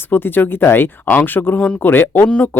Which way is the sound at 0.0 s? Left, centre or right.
Left.